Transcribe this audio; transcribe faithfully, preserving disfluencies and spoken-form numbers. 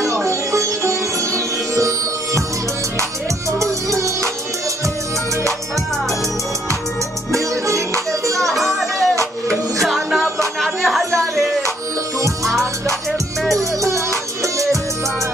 Music के सहारे गाना बना दे हजारे, तू आकर मेरे साथ मेरे।